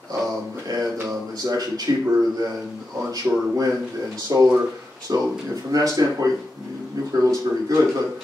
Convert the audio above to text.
And it's actually cheaper than onshore wind and solar. So from that standpoint, nuclear looks very good. But